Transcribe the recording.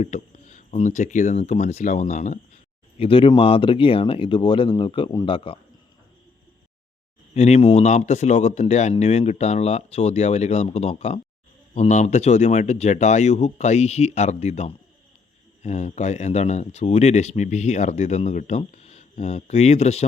കിട്ടും. ഒന്ന് ചെക്ക് ചെയ്താൽ നിങ്ങൾക്ക് മനസ്സിലാവുന്നതാണ്. ഇതൊരു മാതൃകയാണ്, ഇതുപോലെ നിങ്ങൾക്ക് ഉണ്ടാക്കാം. ഇനി മൂന്നാമത്തെ ശ്ലോകത്തിന്റെ അന്വയം കിട്ടാനുള്ള ചോദ്യാവലികൾ നമുക്ക് നോക്കാം. ഒന്നാമത്തെ ചോദ്യമായിട്ട് ജടായുഹു കൈഹി അർദ്ദിതം, എന്താണ്? സൂര്യരശ്മിഭിഹി അർദ്ദിതം എന്ന് കിട്ടും. കീദൃശം.